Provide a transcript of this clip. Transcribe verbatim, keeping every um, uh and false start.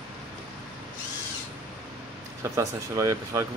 עכשיו תעשה שלא יהיה בכלל.